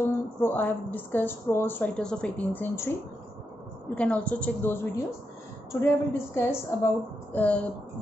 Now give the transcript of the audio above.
I have discussed prose writers of 18th century. You can also check those videos. Today I will discuss about